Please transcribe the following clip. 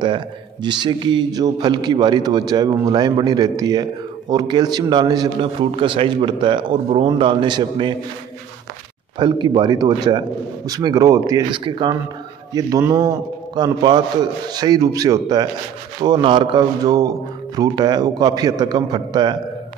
है, जिससे कि जो फल की बाहरी त्वचा है वो मुलायम बनी रहती है। और कैल्शियम डालने से अपना फ्रूट का साइज बढ़ता है और बोरॉन डालने से अपने फल की बाहरी त्वचा है उसमें ग्रो होती है, जिसके कारण ये दोनों का अनुपात सही रूप से होता है। तो अनार का जो फ्रूट है वो काफ़ी हद तक कम फटता है।